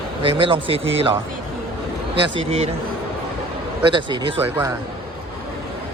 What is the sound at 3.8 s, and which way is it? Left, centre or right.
Speech, centre.